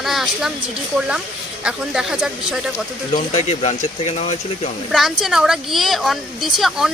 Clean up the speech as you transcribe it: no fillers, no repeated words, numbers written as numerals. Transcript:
থানায় আসলাম, জিডি করলাম। এখন দেখা যাক বিষয়টা কতদূর। লোনটা কি ব্রাঞ্চের থেকে নেওয়া হয়েছিল কি অনলাইন? ব্রাঞ্চে না, ওরা গিয়ে দিছে।